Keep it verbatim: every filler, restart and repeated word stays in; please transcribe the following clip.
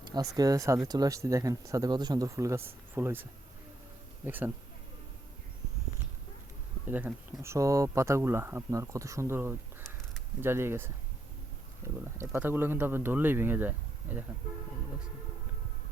আজকে ছাদে চলে আসছি, দেখেন ছাদে কত সুন্দর ফুল গাছ ফুল হয়েছে, দেখছেন? এই দেখেন সব পাতাগুলা আপনার কত সুন্দর জ্বালিয়ে গেছে এগুলা। এই পাতাগুলো কিন্তু আপনার ধরলেই ভেঙে যায়। এই দেখেন, এই দেখছেন।